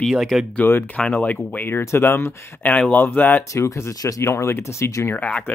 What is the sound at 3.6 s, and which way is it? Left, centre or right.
Speech, left.